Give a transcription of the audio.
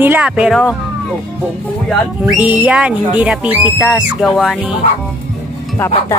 Nila, pero hindi yan, hindi napipitas gawa ni Papa.